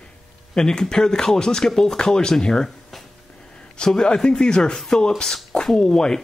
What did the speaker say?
And you compare the colors. Let's get both colors in here. So I think these are Philips Cool White.